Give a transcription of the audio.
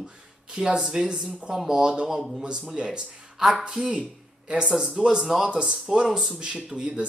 que às vezes incomodam algumas mulheres. Aqui, essas duas notas foram substituídas.